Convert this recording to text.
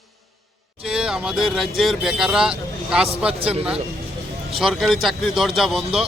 যে আমাদের রাজ্যের বেকাররা কাজ পাচ্ছেন না, সরকারি চাকরির দরজা বন্ধ।